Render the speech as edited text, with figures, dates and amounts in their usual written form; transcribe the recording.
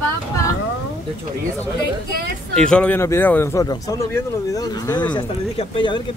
De chorizo. De queso. Y solo viendo el video de nosotros. Solo viendo los videos de ustedes y hasta le dije a Peya, a ver qué